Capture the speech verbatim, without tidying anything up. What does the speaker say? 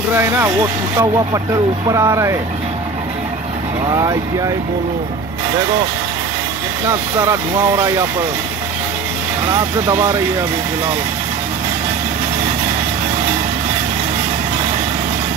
रहा है ना, वो टूटा हुआ पत्थर ऊपर आ रहा है। भाई क्या ही बोलो, देखो कितना सारा धुआं हो रहा है यहाँ पर, आराम से दबा रही है अभी फिलहाल।